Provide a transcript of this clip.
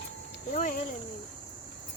Yeye ele mimi.